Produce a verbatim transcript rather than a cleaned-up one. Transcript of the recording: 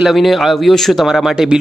લઈને આવ્યો છું તમારા માટે.